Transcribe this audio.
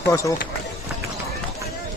Pho so.